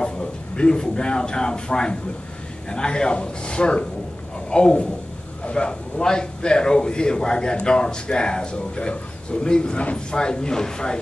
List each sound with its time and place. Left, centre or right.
0.0 s a man's voice: left